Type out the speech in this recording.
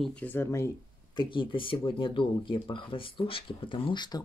Извините за мои какие-то сегодня долгие похвастушки, потому что